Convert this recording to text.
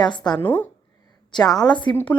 చేస్తాను. చాలా సింపుల్.